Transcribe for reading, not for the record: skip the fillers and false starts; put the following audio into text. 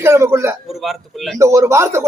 கிழமைக்குள்ள, ஒரு வாரத்துக்குள்ள, இந்த ஒரு வாரத்துக்குள்ள.